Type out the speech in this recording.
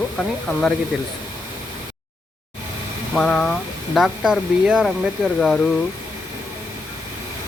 అని అందరికీ తెలుసు. మన డాక్టర్ బిఆర్ అంబేద్కర్ గారు.